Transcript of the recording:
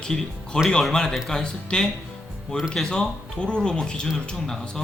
거리가 얼마나 될까 했을 때 뭐 이렇게 해서 도로로 뭐 기준으로 쭉 나가서.